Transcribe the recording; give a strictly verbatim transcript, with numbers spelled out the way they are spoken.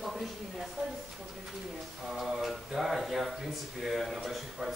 Повреждения остались? Повреждения? А, да, я, в принципе, на больших пальцах.